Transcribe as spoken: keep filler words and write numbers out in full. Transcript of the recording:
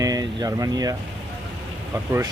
Germania corporation.